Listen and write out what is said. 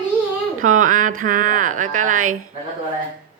ทออาทาแล้วก็อะไร แล้วก็ตัวอะไร